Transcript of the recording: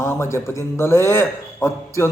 ನಾಮ ಜಪದಿಂದಲೇ ಅತ್ಯಂತ.